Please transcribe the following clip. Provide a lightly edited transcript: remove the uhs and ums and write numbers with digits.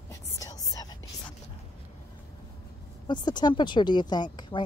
It's still 70 something. What's the temperature, do you think, right